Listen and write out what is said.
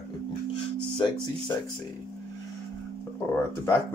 Sexy, sexy. Or at the back.